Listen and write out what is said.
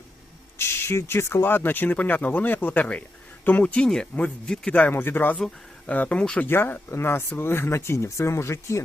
Чи складно, чи непонятно, воно як лотерея. Тому тіні ми відкидаємо відразу, тому що я на тіні в своєму житті.